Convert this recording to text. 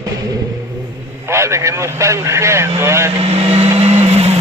Guarda che non stai uscendo, eh.